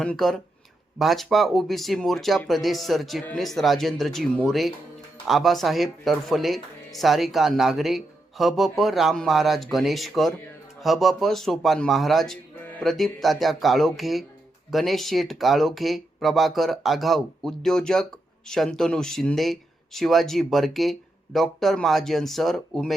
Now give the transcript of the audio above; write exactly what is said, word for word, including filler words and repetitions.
Brahmankar, Bhajpa OBC मोर्चा प्रदेश सरचिटणीस राजेंद्रजी मोरे, आबासाहेब टरफले, सारिका नागरे, हबप राम महाराज गणेशकर, हबप सोपान महाराज, प्रदीप तात्या काळोखे, गणेश शेठ काळोखे, प्रभाकर आघाव, उद्योजक Shantanu Shinde, Shivaji Burke, doctor Mahajan sir, Umesh.